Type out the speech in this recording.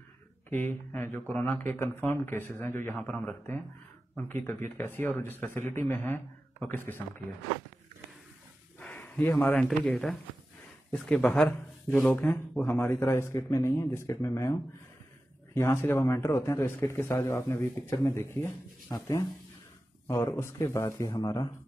कि जो कोरोना के कंफर्म केसेस हैं जो यहाँ पर हम रखते हैं, उनकी तबीयत कैसी है और जिस फैसिलिटी में है वो किस किस्म की है। ये हमारा एंट्री गेट है। इसके बाहर जो लोग हैं वो हमारी तरह इस किट में नहीं है जिस किट में मैं हूँ। यहाँ से जब हम एंटर होते हैं तो इस किट के साथ जो आपने अभी पिक्चर में देखी है आते हैं और उसके बाद ये हमारा।